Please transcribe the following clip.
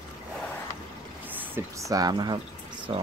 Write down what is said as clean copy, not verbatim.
13 นะครับ